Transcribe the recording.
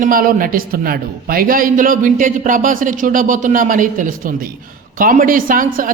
సినిమాలో నటిస్తున్నాడు. పైగా ఇందులో వింటేజ్ ప్రభాస్ని చూడబోతున్నామని తెలుస్తుంది. Comedy songs.